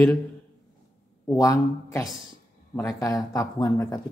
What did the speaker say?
Uang cash mereka, tabungan mereka itu.